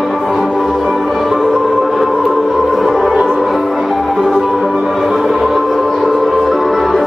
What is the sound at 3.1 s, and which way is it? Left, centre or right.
Music, centre.